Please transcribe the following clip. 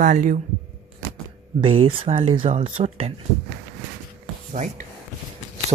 Value? Base value is also 10, right? So